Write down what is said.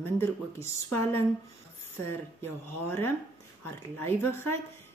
Minder ook die swelling vir jou hare, hardlywigheid.